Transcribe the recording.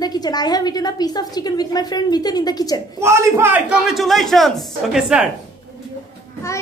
The kitchen. I have eaten a piece of chicken with my friend Mithun in the kitchen. Qualified! Congratulations! Okay, sir.